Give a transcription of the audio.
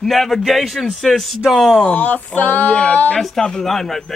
Navigation system. Awesome. Oh yeah, that's top of the line right there.